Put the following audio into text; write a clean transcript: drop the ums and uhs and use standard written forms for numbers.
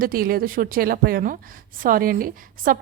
తీయలేదు, షూట్ చేయలేకపోయాను, సారీ అండి.